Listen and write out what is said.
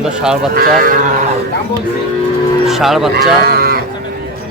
ষাঁড় বাচ্চা, ষাঁড় বাচ্চা।